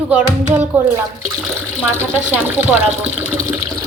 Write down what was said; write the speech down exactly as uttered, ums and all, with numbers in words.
গরম জল করলাম, মাথাটা শ্যাম্পু করাবো।